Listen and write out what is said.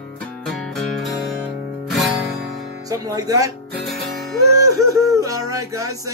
Something like that. Woo-hoo-hoo. All right, guys.